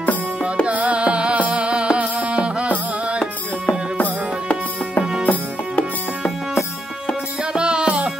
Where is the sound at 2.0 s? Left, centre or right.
Right.